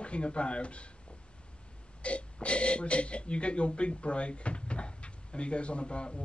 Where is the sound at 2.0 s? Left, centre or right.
Left.